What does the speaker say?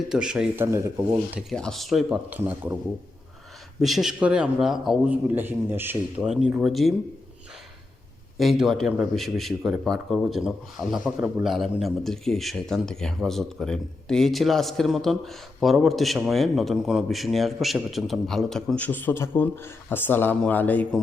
শয়তানের কবল থেকে আশ্রয় প্রার্থনা করব। বিশেষ করে আমরা আউযুবিল্লাহি মিনাশ শাইতানির রাজিম এই দোয়াটি আমরা বেশি বেশি করে পাঠ করব, যেন আল্লাহ পাক রব্বুল আলামিন আমাদেরকে এই শয়তান থেকে হেফাজত করেন। তো এই ছিল আজকের মতন। পরবর্তী সময়ে নতুন কোনো বিষয় নিয়ে আসবো। সে পর্যন্ত ভালো থাকুন, সুস্থ থাকুন। আসসালামু আলাইকুম।